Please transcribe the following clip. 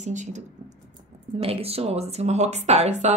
Sentindo mega estilosa, assim, uma rockstar, sabe?